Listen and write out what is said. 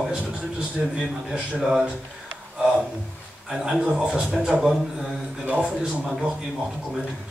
OS-Betriebssystem eben an der Stelle halt ein Angriff auf das Pentagon gelaufen ist und man dort eben auch Dokumente